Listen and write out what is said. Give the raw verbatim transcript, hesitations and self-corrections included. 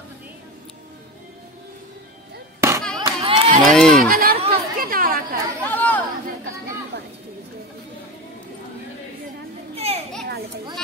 नहीं।